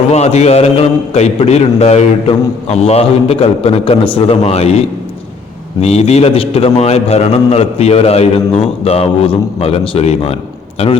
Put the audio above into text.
സർവാധികാരങ്ങളും കൈപ്പിടിയിലുണ്ടായിട്ടും അള്ളാഹുവിന്റെ കൽപ്പനക്കനുസൃതമായി നീതിയിലധിഷ്ഠിതമായ ഭരണം നടത്തിയവരായിരുന്നു ദാവൂദും മകൻ സുലൈമാനും. അങ്ങനെ.